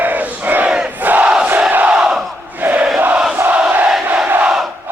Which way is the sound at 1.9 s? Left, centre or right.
Centre.